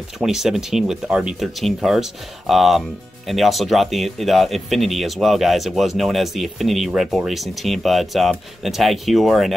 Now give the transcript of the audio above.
2017 with the RB13 cars. And they also dropped the Infiniti as well, guys. It was known as the Infiniti Red Bull Racing Team, but then Tag Heuer and